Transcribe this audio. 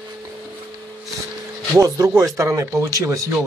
Вот с другой стороны получилась елочка.